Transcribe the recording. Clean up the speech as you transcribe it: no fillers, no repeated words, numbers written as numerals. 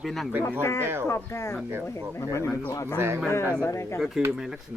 ไปนั่งอยู่ในนั้น แก้ว ครอบแก้วโอ้เห็นไหม มันเหมือนอยู่ในโพรงอากาศ แสง มัน เออ ก็คือในลักษณะ